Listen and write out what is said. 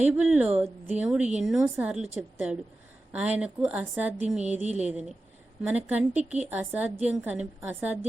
బైబిల్లో దేవుడు ఎన్నోసార్లు చెప్తాడు, ఆయనకు అసాధ్యం ఏదీ లేదని. మన కంటికి అసాధ్యం.